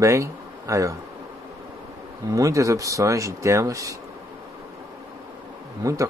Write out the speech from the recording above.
Bem, aí ó, muitas opções de temas, muita